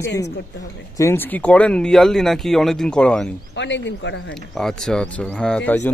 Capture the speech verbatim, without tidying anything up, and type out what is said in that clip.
Change করতে হবে। Change কি করেন ইয়ারলি নাকি অনেকদিন করা হয়নি? অনেকদিন করা হয় না। আচ্ছা আচ্ছা, হ্যাঁ তাই জন্য।